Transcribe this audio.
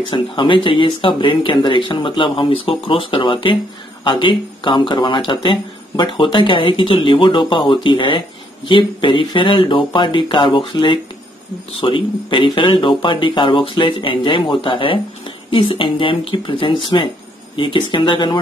Action. हमें चाहिए इसका ब्रेन के अंदर एक्शन, मतलब हम इसको क्रॉस करवा के आगे काम करवाना चाहते हैं। बट होता क्या है कि जो लिवोडोपा होती है ये peripheral dopa decarboxylase enzyme होता है। इस एंजाइम की प्रेजेंस में ये किसके अंदर कन्वर्ट